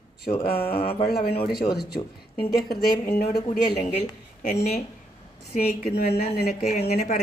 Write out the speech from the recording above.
അവൾ അവനോട് ചോദിച്ചു, നിന്റെ ഹൃദയം എന്നോട് കൂടിയല്ലെങ്കിൽ എന്നെ സ്നേഹിക്കുന്നുവെന്ന് നിനക്ക് എങ്ങനെ?